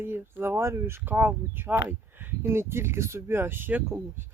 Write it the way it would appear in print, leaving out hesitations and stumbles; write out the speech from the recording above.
Заварюєш каву, чай. І не тільки собі, а ще комусь.